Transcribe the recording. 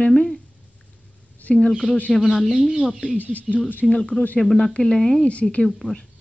में single crochet बना लेंगे वापस जो सिंगल क्रोशिया बना के लाए हैं इसी के ऊपर।